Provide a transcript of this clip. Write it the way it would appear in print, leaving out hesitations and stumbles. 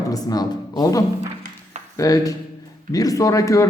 Farklısını aldım. Oldu. Peki. Bir sonraki